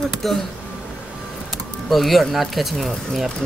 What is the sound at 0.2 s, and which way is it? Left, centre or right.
Speech, centre.